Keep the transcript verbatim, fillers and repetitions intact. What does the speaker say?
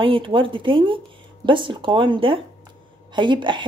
مية ورد تاني، بس القوام ده هيبقى حلو.